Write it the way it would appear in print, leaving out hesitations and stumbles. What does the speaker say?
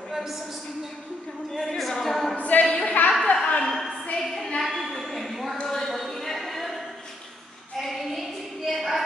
I'm so sleepy. Daddy, sit down. So you have to stay connected with him. You weren't really looking at him. And you need to get up.